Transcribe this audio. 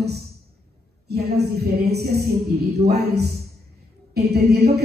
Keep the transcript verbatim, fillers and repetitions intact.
Y a las diferencias individuales, entendiendo que